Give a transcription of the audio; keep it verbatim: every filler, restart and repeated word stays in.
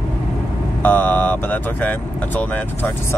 Uh, but that's okay. I told him I have to talk to